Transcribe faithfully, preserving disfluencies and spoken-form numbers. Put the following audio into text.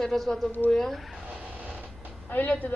Rozładowuje. A ile ty